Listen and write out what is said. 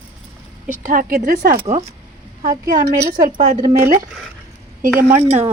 ಇಷ್ಟು ಹಾಕಿದರೆ ಸಾಕು. ಹಾಕಿ ಆಮೇಲೆ ಸ್ವಲ್ಪ ಅದ್ರ ಮೇಲೆ ಹೀಗೆ ಮಣ್ಣು.